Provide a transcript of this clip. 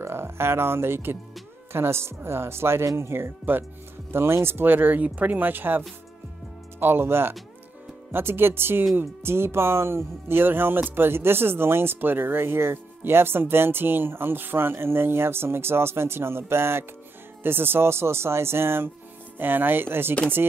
Add-on that you could kind of slide in here. But the Lanesplitter, you pretty much have all of that. Not to get too deep on the other helmets, but this is the Lanesplitter right here. You have some venting on the front, and then you have some exhaust venting on the back. This is also a size M, and as you can see,